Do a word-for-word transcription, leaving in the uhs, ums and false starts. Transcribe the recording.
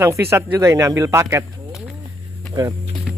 Sang Visat juga ini ambil paket. Ke.